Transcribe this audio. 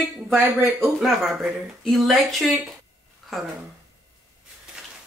Vibrate, oh, not vibrator, electric, hold on.